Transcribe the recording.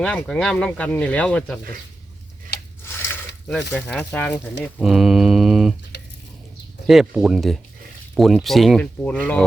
งามก็งามน้ำกันนี่แหล้วว่าจันเลยไปหาสร้างแต่นี่ อืมเทปูนดิปูนสิง เป็นปูนรอ